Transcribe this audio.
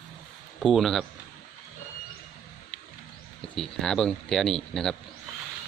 ผู้นะครับ สิหาเบิ่งแถวนี้นะครับ